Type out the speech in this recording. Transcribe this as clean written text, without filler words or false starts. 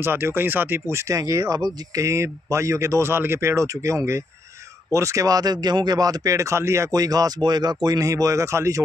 साथियों, कई साथी पूछते हैं कि अब कई भाइयों के 2 साल के पेड़ हो चुके होंगे और उसके बाद गेहूं के बाद पेड़ खाली है, कोई घास बोएगा कोई नहीं बोएगा, खाली छोड़।